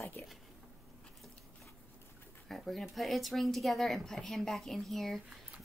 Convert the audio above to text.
Like it. All right, we're going to put its ring together and put him back in here.